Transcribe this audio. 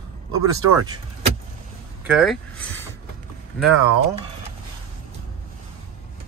A little bit of storage. Okay. Now,